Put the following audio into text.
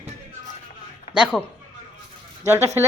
দেখো জলটা ফেলে।